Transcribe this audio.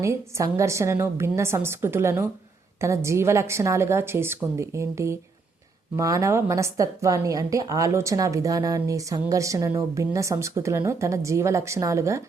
సంఘర్షణను, భిన్న సంస్కృతులను తన జీవలక్షణాలుగా చేసుకుంది. ఏంటి? మానవ మనస్తత్వాన్ని అంటే ఆలోచన విధానాన్ని, సంఘర్షణను, భిన్న సంస్కృతులను తన జీవ లక్షణాలుగా.